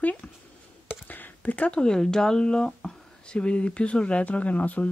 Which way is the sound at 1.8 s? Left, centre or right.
Centre.